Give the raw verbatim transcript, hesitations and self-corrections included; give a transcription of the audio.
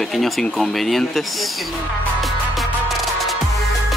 Pequeños inconvenientes.